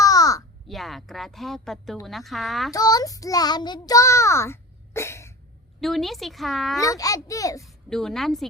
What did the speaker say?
อย่ากระแทกประตูนะคะ Don't slam the door. ดูนี่สิคะ Look at this. ดูนั่นสิ